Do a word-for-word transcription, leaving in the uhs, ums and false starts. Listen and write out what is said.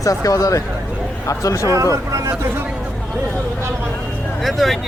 আজকে বাজারে আটচল্লিশের মতো।